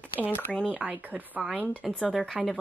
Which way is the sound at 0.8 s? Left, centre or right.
Right.